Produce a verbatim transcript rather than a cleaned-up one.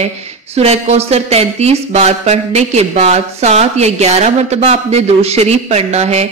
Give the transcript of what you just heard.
सूरह कौसर तैंतीस बार पढ़ने के बाद सात या ग्यारह मरतबा आपने दुरूद शरीफ पढ़ना है।